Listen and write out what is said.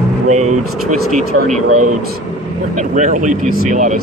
Roads, twisty, turny roads. Rarely do you see a lot of